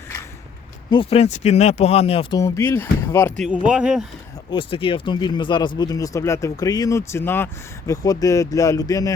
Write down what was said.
Ну, в принципі, непоганий автомобіль, вартий уваги. Ось такий автомобіль ми зараз будемо доставляти в Україну. Ціна виходить для людини.